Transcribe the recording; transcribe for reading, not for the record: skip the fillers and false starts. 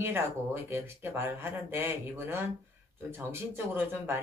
이라고 이렇게 쉽게 말을 하는데 이분은 좀 정신적으로 좀 많이.